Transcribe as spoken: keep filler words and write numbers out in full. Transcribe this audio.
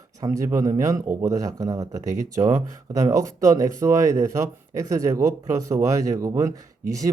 삼 집어넣으면 오보다 작거나 같다 되겠죠. 그 다음에 어떤 엑스와이에 대해서 x제곱 플러스 y제곱은 이십.